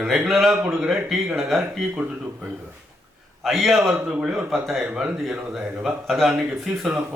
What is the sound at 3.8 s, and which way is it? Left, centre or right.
A man's voice, centre.